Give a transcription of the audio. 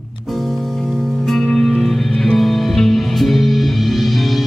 (no speech)